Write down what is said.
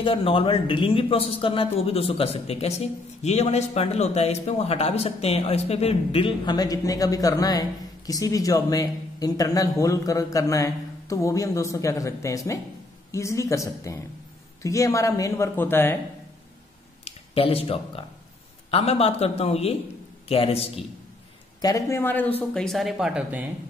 अगर normal drilling भी process करना है तो वो भी दोस्तों कर सकते हैं। कैसे? ये जो हमारा स्पैंडल होता है इस पर वो हटा भी सकते हैं और इसमें भी ड्रिल हमें जितने का भी करना है किसी भी जॉब में इंटरनल होल करना है तो वो भी हम दोस्तों क्या कर सकते हैं, इसमें ईजिली कर सकते हैं। तो ये हमारा मेन वर्क होता है टेलीस्टॉक का। अब मैं बात करता हूँ ये कैरेज की। कैरेज में हमारे दोस्तों कई सारे पार्ट होते हैं।